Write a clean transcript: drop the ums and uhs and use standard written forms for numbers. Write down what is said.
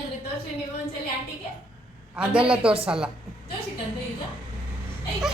ತೋರಿಸಿ ನೀವು ಒಂದ್ಸಲಿ ಆಂಟಿಗೆ. ಅದೆಲ್ಲ ತೋರ್ಸಲ್ಲ. ತೋರಿಸಿ ಕಂದ ಈಗ.